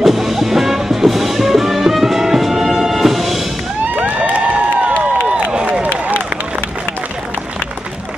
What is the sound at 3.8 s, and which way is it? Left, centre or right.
Crowd, right.